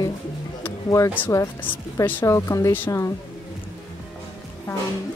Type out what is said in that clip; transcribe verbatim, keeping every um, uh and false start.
Works with special conditions. Um,